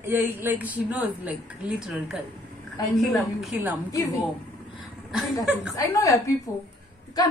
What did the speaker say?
Yeah, like she knows, like literally I know you. Kila mtu Hivi. Home. Fingertips. I know your people. You can't.